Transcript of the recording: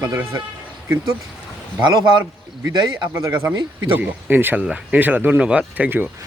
আপনাদের কাছে কিন্তু ভালো পাওয়ার বিদায় আপনাদের কাছে আমি কৃতজ্ঞ। ইনশাল্লাহ ইনশাল্লাহ, ধন্যবাদ, thank you.